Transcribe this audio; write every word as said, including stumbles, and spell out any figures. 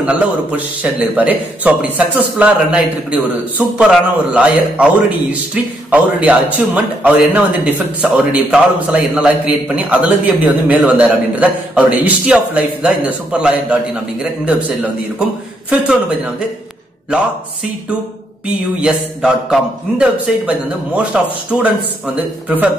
நல்ல ஒரு பொசிஷன்ல இருப்பாரு. சோ அப்படி சக்சஸ்ஃபுல்லா ரன் ஆயிட்டு இருக்கக்கூடிய ஒரு சூப்பரான ஒரு லாயர், அவருடைய ஹிஸ்டரி, அவருடைய அச்சீவ்மெண்ட், அவர் என்ன வந்து டிஃபெக்ட்ஸ், அவருடைய ப்ராப்ளம்ஸ் எல்லாம் என்னெல்லாம் கிரியேட் பண்ணி அதுல இருந்து எப்படி வந்து மேல் வந்தார் அப்படின்றத அவருடைய history of life தான் இந்த super lawyer dot in அப்படிங்கிற இந்த வெப்சைட்ல வந்து இருக்கும். ஃபிஃப்த் ஒன்று பார்த்தீங்கன்னா வந்து law C two P U S dot com. இந்த வெப்சைட் பார்த்தீங்கன்னா most of students வந்து ப்ரிஃபர்.